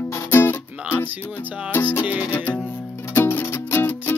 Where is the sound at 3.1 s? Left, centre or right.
Left.